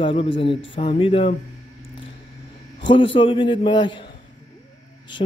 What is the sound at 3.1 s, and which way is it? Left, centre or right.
Speech, left.